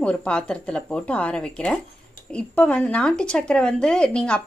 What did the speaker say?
ஒரு பாத்திரத்தில் போட்டு ஆற வைக்கிறேன். இப்போ வந்து நாட்டு சர்க்கரை வந்து நீங்கள்